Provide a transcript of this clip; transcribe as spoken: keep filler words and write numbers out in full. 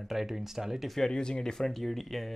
Try to install it. If you are using a different U D, uh,